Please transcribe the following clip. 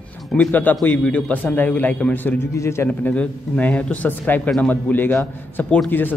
उम्मीद करता हूँ आपको ये वीडियो पसंद आई होगी। लाइक कमेंट जरूर कीजिए, चैनल पर नए हैं तो सब्सक्राइब करना मत भूलिएगा, सपोर्ट कीजिए।